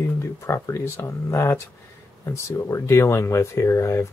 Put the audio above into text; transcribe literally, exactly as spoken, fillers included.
Do properties on that and see what we're dealing with here. I have